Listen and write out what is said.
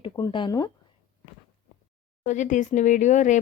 పెట్టుకుంటాను. రోజు తీసిన వీడియో రేపు.